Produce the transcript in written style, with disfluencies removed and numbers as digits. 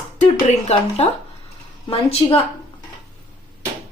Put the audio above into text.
Drink అంట. మంచిగా.